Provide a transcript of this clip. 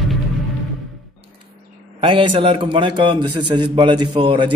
Hi guys, எல்லாருக்கும் வணக்கம். This is Ajith Balaji for Ajith.